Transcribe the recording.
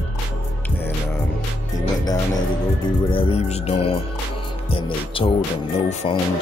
And he went down there to go do whatever he was doing, and they told him no phones.